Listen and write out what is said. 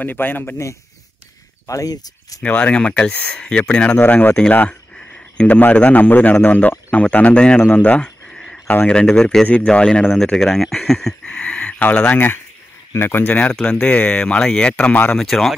பண்ணி பயணம் பண்ணி பழகிடுச்சு. இங்கே பாருங்க மக்கள் எப்படி நடந்து வராங்க பார்த்தீங்களா? இந்த மாதிரி தான் நம்மளும் நடந்து வந்தோம். நம்ம தன்னந்தனியாக நடந்து வந்தால் அவங்க ரெண்டு பேரும் பேசிட்டு ஜாலியாக நடந்து வந்துட்டு இருக்கிறாங்க. அவ்வளோதாங்க. இன்னும் கொஞ்ச நேரத்தில் வந்து மலை ஏற்றம் ஆரம்பிச்சிரும்.